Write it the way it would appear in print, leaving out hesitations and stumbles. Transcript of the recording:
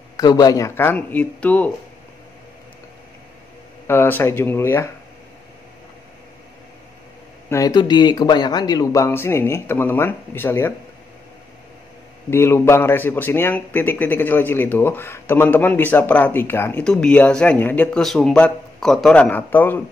Kebanyakan itu saya zoom dulu ya. Nah, itu kebanyakan di lubang sini nih, teman-teman bisa lihat. Di lubang receiver sini yang titik-titik kecil-kecil itu, teman-teman bisa perhatikan, itu biasanya dia kesumbat kotoran atau